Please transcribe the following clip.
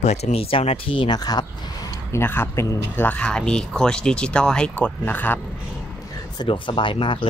เผื่อจะมีเจ้าหน้าที่นะครับ นี่นะครับเป็นราคามีโค้ชดิจิตอลให้กดนะครับ สะดวกสบายมากเลย